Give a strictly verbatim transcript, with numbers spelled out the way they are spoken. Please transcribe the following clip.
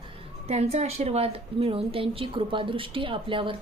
त्यांचा आशीर्वाद मिळून त्यांची कृपादृष्टी आपल्यावर.